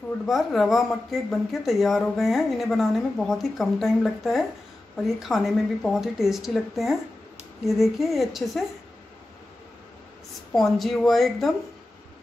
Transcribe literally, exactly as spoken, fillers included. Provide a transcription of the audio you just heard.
Fruit बार रवा मग cake बनके तैयार हो गए हैं। इन्हें बनाने में बहुत ही कम टाइम लगता है और ये खाने में भी बहुत ही टेस्टी लगते हैं। ये देखिए, ये अच्छे से स्पॉन्जी हुआ है एकदम।